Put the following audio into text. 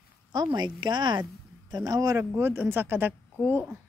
Oh my God. Tan-awa ra gud unsa kadako.